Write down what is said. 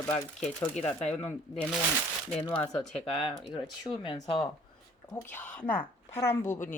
막 이렇게 저기다 내놓아서 제가 이걸 치우면서 혹여나 파란 부분이.